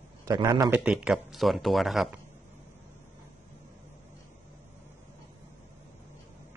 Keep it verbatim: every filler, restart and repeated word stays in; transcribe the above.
จากนั้นนำไปติดกับส่วนตัวนะครับ